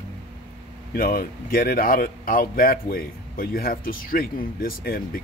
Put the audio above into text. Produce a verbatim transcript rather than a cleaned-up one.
you know, get it out, of, out that way. But you have to straighten this end.